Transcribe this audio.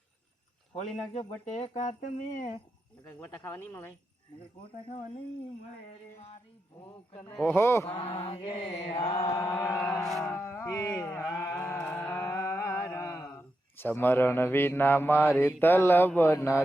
ખોલી નાખજો બટેકા તમે. નકર ગોટા ખાવા નહીં મળે. નકર ગોટા ખાવા નહીં મળે રે. ઓહો. સમરણ વિના મારી તલબ ના.